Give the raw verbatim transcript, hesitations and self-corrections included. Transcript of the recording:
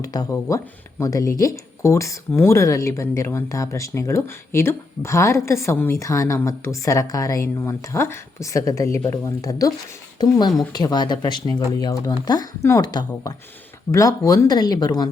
ನೋಡ್ತಾ ಹೋಗುವ. ಮೊದಲಿಗೆ ಕೋರ್ಸ್ ಮೂರರಲ್ಲಿ ಬಂದಿರುವಂತಹ ಪ್ರಶ್ನೆಗಳು. ಇದು ಭಾರತ ಸಂವಿಧಾನ ಮತ್ತು ಸರಕಾರ ಎನ್ನುವಂತಹ ಪುಸ್ತಕದಲ್ಲಿ ಬರುವಂಥದ್ದು. ತುಂಬ ಮುಖ್ಯವಾದ ಪ್ರಶ್ನೆಗಳು ಯಾವುದು ಅಂತ ನೋಡ್ತಾ ಹೋಗುವ. ಬ್ಲಾಕ್ ಒಂದರಲ್ಲಿ ಬರುವಂಥ.